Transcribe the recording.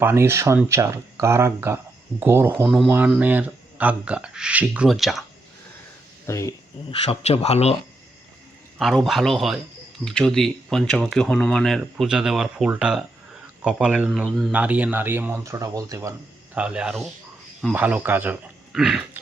পানির সঞ্চার কার আজ্ঞা? ঘোর হনুমানের আজ্ঞা, শীঘ্র যা। তাই সবচেয়ে ভালো, আরও ভালো হয় যদি পঞ্চমুখী হনুমানের পূজা দেওয়ার ফুলটা কপালে নাড়িয়ে নাড়িয়ে মন্ত্রটা বলতে পারেন, তাহলে আরও ভালো কাজ হবে।